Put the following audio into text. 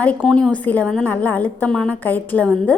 மாதிரி கோணி ஊசியில் வந்து நல்லா அழுத்தமான கயிற்றுல வந்து.